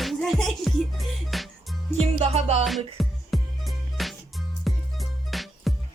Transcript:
Kim daha dağınık?